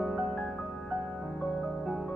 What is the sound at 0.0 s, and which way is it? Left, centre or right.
Music, centre.